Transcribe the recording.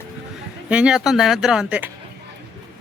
ఏం చేస్తాం, దరిద్రం అంతే.